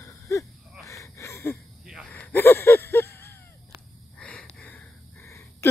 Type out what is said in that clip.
Yeah.